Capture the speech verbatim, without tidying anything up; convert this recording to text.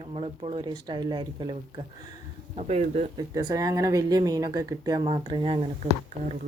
നമ്മളെപ്പോഴും ഒരേ സ്റ്റൈലിലായിരിക്കുമല്ലോ വെക്കുക. അപ്പോൾ ഇത് വ്യത്യാസം. ഞാൻ അങ്ങനെ വലിയ മീനൊക്കെ കിട്ടിയാൽ മാത്രമേ ഞാൻ അങ്ങനെയൊക്കെ വെക്കാറുള്ളൂ.